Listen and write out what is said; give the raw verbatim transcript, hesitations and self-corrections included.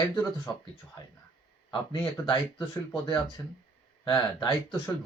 একজনে তো সবকিছু হয় না। আপনি একটা দায়িত্বশীল পদে আছেন, হ্যাঁ, দায়িত্বশীল।